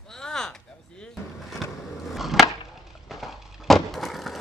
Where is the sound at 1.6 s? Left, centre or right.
Centre.